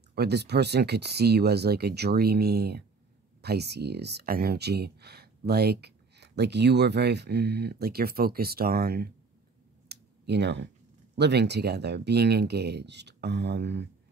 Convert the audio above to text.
Or this person could see you as like a dreamy Pisces energy. Like you were very, like you're focused on, you know, living together, being engaged,